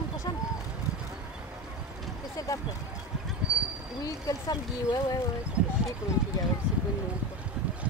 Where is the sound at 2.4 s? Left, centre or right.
Left.